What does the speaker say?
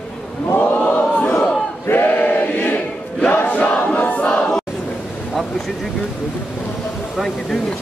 60. Gün sanki dün.